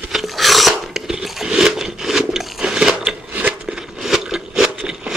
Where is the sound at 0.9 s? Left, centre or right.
Centre.